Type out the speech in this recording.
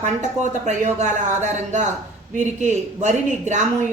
పంట కోత ప్రయోగాల ఆధారంగా వీరికి వరిని గ్రామం.